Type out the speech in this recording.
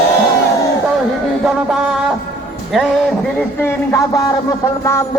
সংগ্রামী তৌহিদি জনতা, এই ফিলিস্তিন গাজার মুসলমান।